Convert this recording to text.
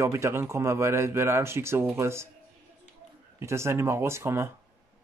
Ob ich da reinkomme, weil der Anstieg so hoch ist. Nicht, dass ich da nicht mehr rauskomme.